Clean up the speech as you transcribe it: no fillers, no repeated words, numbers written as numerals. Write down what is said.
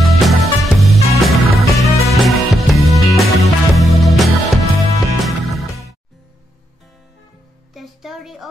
The story of